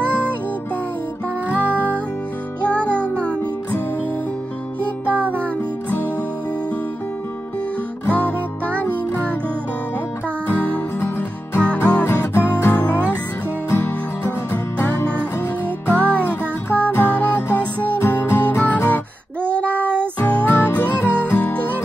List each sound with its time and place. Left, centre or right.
2.7 s music: centre
5.1 s music: left
8.1 s music: left
10.5 s music: left
11.6 s music: centre
20.2 s music: left